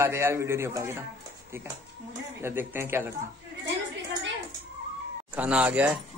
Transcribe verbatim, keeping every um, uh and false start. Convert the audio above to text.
अरे यार वीडियो नहीं हो पाएगी ना, ठीक है यार देखते हैं क्या करते हैं। खाना आ गया है।